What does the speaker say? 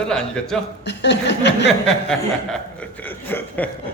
아니겠죠?